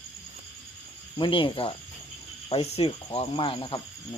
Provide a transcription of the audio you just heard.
มื้อนี้ก็ไปซื้อของมานะครับ